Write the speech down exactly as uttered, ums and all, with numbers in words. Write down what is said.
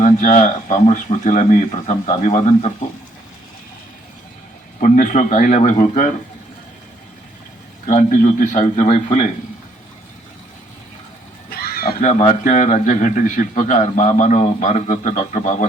होळकरांच्या पावन स्मृतीला मी प्रथमतः अभिवादन करतो. पुण्यश्लोक अहिल्याबाई होळकर, क्रांतीज्योती सावित्रीबाई फुले, आपल्या भारतीय राज्यघटनेचे शिल्पकार महामानव भारतरत्न डॉक्टर बाबा.